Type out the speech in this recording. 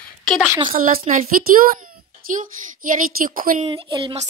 كده إحنا خلصنا الفيديو، يا ريت يكون المص.